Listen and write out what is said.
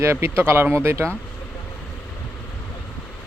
যে পিত্ত কালার মধ্যে এটা।